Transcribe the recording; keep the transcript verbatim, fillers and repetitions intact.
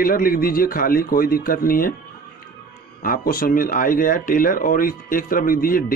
Taylor लिख दीजिए खाली, कोई दिक्कत नहीं है, आपको समझ आ ही गया टेलर। और एक तरफ लिख दीजिए।